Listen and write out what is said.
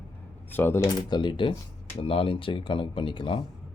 So அதுலேருந்து தள்ளிட்டு இந்த 4 இன்ச்சுக்கு கனெக்ட் பண்ணிக்கலாம்.